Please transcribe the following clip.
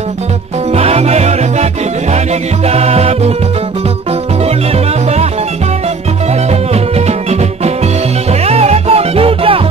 Mama yore takinde ani gi tabu. Ule mamba. Oyawore kompyuta.